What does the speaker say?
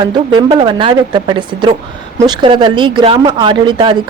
ಬಂದು ಬೆಂಬಲವನ್ನ ವ್ಯಕ್ತಪಡಿಸಿದರು. ಮುಷ್ಕರದಲ್ಲಿ ಗ್ರಾಮ ಆಡಳಿತಾಧಿಕಾರಿ.